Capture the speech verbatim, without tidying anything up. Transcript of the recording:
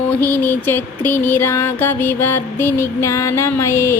Mohini చక్రిణి Raga వివర్ధిని జ్ఞానమయే.